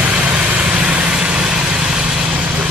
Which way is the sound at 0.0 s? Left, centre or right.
Right.